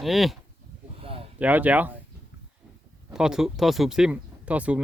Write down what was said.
นี่ แจ๋วแจ๋ว ท่อสูบซิมท่อสูบ